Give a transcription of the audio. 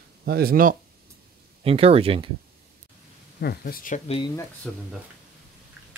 That is not encouraging. Let's check the next cylinder.